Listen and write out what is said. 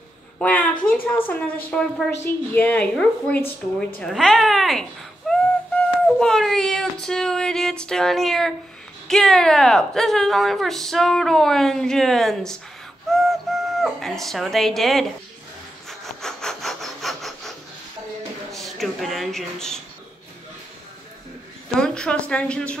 Wow, can you tell us another story, Percy? Yeah, you're a great storyteller. Hey! What are you two idiots doing here? Get out! This is only for Sodor engines. And so they did. Stupid engines. Don't trust engines.